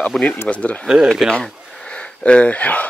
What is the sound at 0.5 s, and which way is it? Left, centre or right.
Speech, left.